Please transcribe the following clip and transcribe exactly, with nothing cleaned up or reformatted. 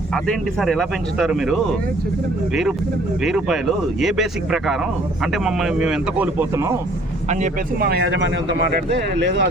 అదేంటి సార్, ఎలా పెంచుతారు మీరు వెయ్యి రూ- వెయ్యి రూపాయలు ఏ బేసిక్ ప్రకారం అంటే మమ్మల్ని మేము ఎంత కోల్పోతున్నాం అని చెప్పేసి మన యాజమాన్యంతో మాట్లాడితే లేదు.